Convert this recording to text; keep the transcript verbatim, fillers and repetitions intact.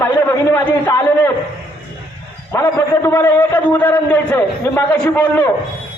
महिला भगिनी माझ्या इथं आलेले आहेत. मला फक्त तुम्हाला एकच उदाहरण द्यायचंय. मी मागाशी बोललो.